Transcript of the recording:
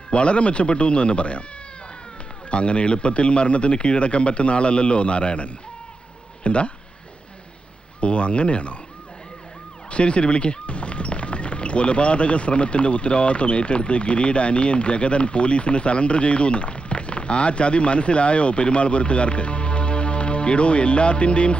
വളരെ മെച്ചപ്പെട്ടു എന്ന് തന്നെ പറയാം. അങ്ങനെ എളുപ്പത്തിൽ മരണത്തിന് കീഴടക്കാൻ പറ്റുന്ന ആളല്ലല്ലോ നാരായണൻ. എന്താ? ഓ, അങ്ങനെയാണോ? ശരി ശരി, വിളിക്കേ. കൊലപാതക ശ്രമത്തിന്റെ ഉത്തരവാദിത്വം ഏറ്റെടുത്ത് ഗിരിയുടെ അനിയൻ ജഗതൻ പോലീസിന് സറണ്ടർ ചെയ്തു എന്ന്. ആ ചതി മനസ്സിലായോ പെരുമാൾപുരത്തുകാർക്ക്? എടോ, എല്ലാത്തിന്റെയും